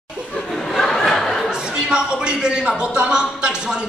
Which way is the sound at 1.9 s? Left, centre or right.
Centre.